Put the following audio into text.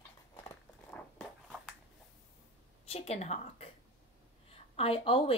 Chickenhawk. I always